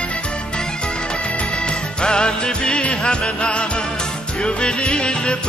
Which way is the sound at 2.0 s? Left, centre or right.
Left.